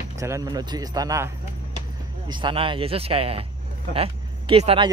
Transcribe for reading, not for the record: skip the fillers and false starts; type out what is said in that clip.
Jalan menuju istana Yesus kayak. Ki istana.